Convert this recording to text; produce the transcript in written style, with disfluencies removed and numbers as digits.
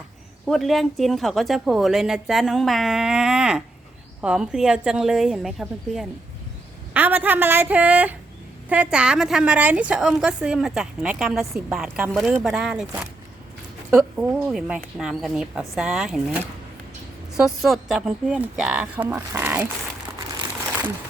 พูดเรื่องจินเขาก็จะโผล่เลยนะจ๊ะน้องมา ผอมเพรียวจังเลยเห็นไหมคะเพื่อนๆ เอามาทำอะไรเธอ เธอจ๋ามาทำอะไรนี่ชะอมก็ซื้อมาจ้ะเห็นไหมกำละ10 บาทกำเบอร์บราเลยจ้ะ เออโอ้เห็นไหมน้ำกันนี้เอาซาเห็นไหม สดๆจ้ะเพื่อนๆจ๋าเขามาขาย